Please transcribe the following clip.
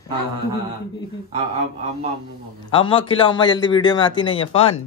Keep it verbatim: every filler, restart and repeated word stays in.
हाँ हाँ हाँ अम्मा अम्मा अम्मा खिलाओ, अम्मा जल्दी वीडियो में आती नहीं है। फन।